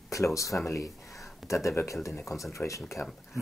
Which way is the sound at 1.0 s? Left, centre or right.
Centre.